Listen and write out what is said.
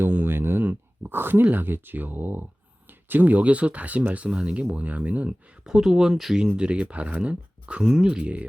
경우에는 큰일 나겠지요. 지금 여기서 다시 말씀하는 게 뭐냐면은 포도원 주인들에게 바라는 긍휼이에요.